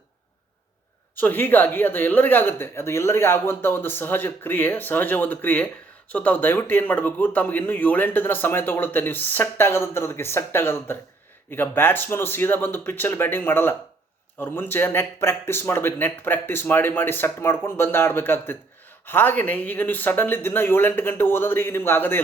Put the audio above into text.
So ಹೀಗಾಗಿ ಅದು ಎಲ್ಲರಿಗಾಗುತ್ತೆ, ಅದು ಎಲ್ಲರಿಗೂ ಆಗುವಂಥ ಒಂದು ಸಹಜ ಕ್ರಿಯೆ, ಸಹಜ ಒಂದು ಕ್ರಿಯೆ. ಸೊ ತಾವು ದಯವಿಟ್ಟು ಏನು ಮಾಡಬೇಕು, ತಮಗೆ ಇನ್ನೂ 7-8 ದಿನ ಸಮಯ ತೊಗೊಳುತ್ತೆ ನೀವು ಸೆಟ್ ಆಗೋದಂತಾರೆ, ಅದಕ್ಕೆ ಸೆಟ್ ಆಗೋದಂತಾರೆ. ಈಗ ಬ್ಯಾಟ್ಸ್ಮನು ಸೀದಾ ಬಂದು ಪಿಚ್ಚಲ್ಲಿ ಬ್ಯಾಟಿಂಗ್ ಮಾಡಲ್ಲ, ಅವ್ರು ಮುಂಚೆ ನೆಟ್ ಪ್ರಾಕ್ಟೀಸ್ ಮಾಡ್ಬೇಕು. ನೆಟ್ ಪ್ರಾಕ್ಟೀಸ್ ಮಾಡಿ ಮಾಡಿ ಸೆಟ್ ಮಾಡ್ಕೊಂಡು ಬಂದು ಆಡಬೇಕಾಗ್ತೈತೆ. ಹಾಗೆಯೇ ಈಗ ನೀವು ಸಡನ್ಲಿ ದಿನ 7-8 ಗಂಟೆ ಓದಂದ್ರೆ ಈಗ ನಿಮ್ಗೆ ಆಗೋದೇ ಇಲ್ಲ.